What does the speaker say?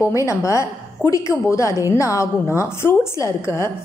எப்போவுமே நம்ம குடிக்கும்போது அது என்ன ஆகும்னா, ஃப்ரூட்ஸில் இருக்க